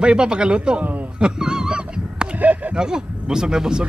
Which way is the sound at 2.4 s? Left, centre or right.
Right.